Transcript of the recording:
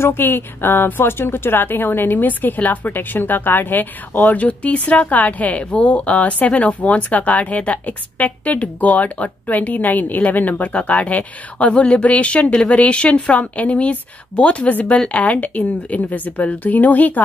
की फॉर्चून को चुराते हैं उन एनिमीज के खिलाफ प्रोटेक्शन का कार्ड है। और जो तीसरा कार्ड है वो seven of wands का कार्ड है, the expected God, और 29 11 नंबर का कार्ड है, और वो liberation, deliberation from enemies both visible and invisible, तीनों ही।